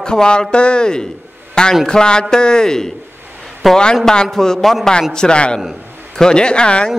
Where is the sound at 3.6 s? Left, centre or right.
Centre.